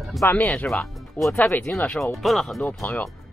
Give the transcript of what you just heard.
拌面是吧？我在北京的时候问了很多朋友。